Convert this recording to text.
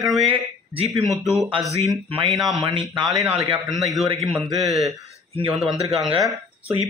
ஏற்கனவே ஜிபி முத்து, அசீம், மைனா, மணி 4 கேப்டன் தான் இது வரைக்கும் வந்து இங்கே வந்து வந்திருக்காங்க. ஸோ.